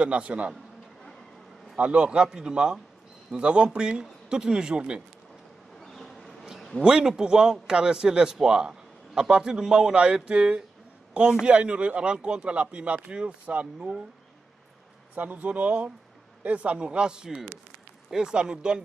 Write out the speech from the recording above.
National. Alors rapidement, nous avons pris toute une journée. Oui, nous pouvons caresser l'espoir. À partir du moment où on a été convié à une rencontre à la primature, ça nous honore et ça nous rassure et ça nous donne.